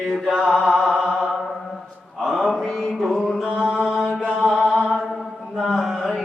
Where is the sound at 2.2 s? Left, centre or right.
Centre.